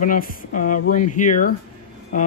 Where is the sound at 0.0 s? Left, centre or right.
Left.